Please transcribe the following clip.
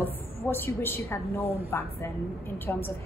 What you wish you had known back then in terms of